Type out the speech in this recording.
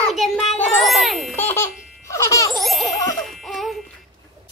Hujan balon.